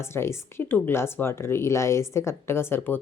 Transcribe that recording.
రైస్కి 2 glass water ఇలా వేస్తే కరెక్ట్గా సరిపోతుంది.